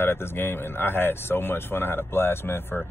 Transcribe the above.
At this game, and I had so much fun. I had a blast, man. For